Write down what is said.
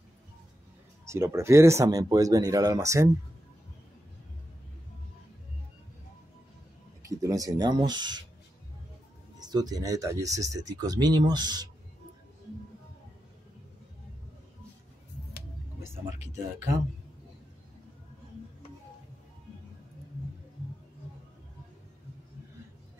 Si lo prefieres, también puedes venir al almacén. Aquí te lo enseñamos. Esto tiene detalles estéticos mínimos, como esta marquita de acá.